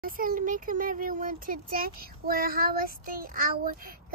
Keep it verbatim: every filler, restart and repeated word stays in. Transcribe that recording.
Assalamu alaikum everyone. Today we're harvesting our